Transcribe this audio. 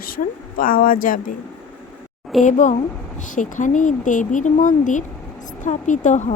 পাওয়া যাবে এবং সেখানেই দেবীর মন্দির স্থাপিত হয়।